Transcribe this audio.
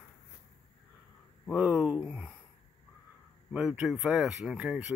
Whoa. Moved too fast and I can't see.